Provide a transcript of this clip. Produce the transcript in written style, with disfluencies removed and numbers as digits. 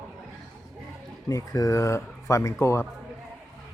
นี่คือฟลามิงโก้ครับ